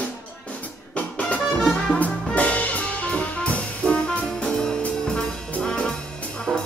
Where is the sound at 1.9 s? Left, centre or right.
Left.